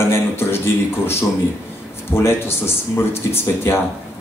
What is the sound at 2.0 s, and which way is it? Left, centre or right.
Speech, left.